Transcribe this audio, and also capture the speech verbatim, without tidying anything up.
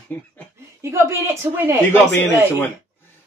You got to be in it to win it. You got to be in it to win it.